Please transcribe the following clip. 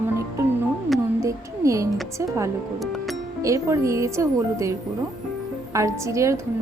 একটু নুন দিয়ে একটু নেড়ে নিচ্ছে ভালো করে। এরপর দিয়ে দিয়েছে হলুদের গুঁড়ো আর জিরে আর ধনে।